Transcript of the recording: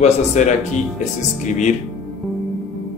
Vas a hacer aquí es escribir.